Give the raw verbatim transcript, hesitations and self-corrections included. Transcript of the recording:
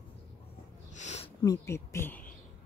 Mi Pepe.